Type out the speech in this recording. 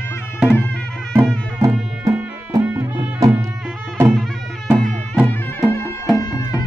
(no speech)